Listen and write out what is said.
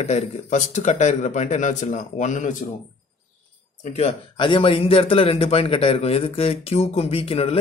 Cut ஆயிருக்கு. First cut ஆயிருக்கிற point என்ன வச்சிடலாம்? ஒன்னுன்னு வச்சிருவோம். ஓகேவா? அதே மாதிரி இந்த இடத்துல ரெண்டு பாயிண்ட் கட் ஆயிருக்கும். எதுக்கு? கியூக்கும் பிக்கு நடுவில்.